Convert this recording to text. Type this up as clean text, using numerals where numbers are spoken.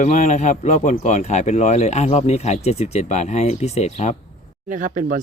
มากนะครับ รอบก่อนๆขายเป็นร้อยเลยอ่ะรอบนี้ขาย 77 บาทให้พิเศษครับ นะครับเป็นบอน